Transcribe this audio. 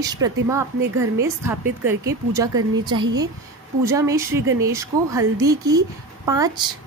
प्रतिमा अपने घर में स्थापित करके पूजा करनी चाहिए। पूजा में श्री गणेश को हल्दी की 5